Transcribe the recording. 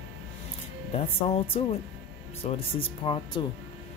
That's all to it. So this is part 2.